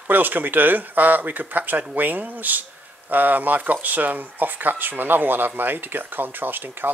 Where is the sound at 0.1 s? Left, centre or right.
Right.